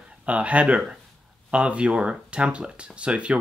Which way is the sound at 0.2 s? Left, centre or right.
Right.